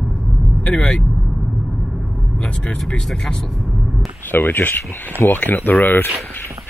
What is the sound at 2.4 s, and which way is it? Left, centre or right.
Vehicle, left.